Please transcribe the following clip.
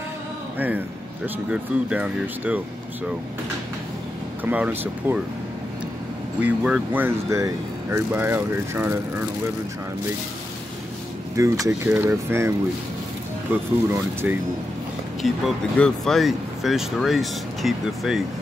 Man, there's some good food down here still, so come out and support. We Work Wednesday. Everybody out here trying to earn a living, trying to make do, take care of their family, put food on the table. Keep up the good fight, finish the race, keep the faith.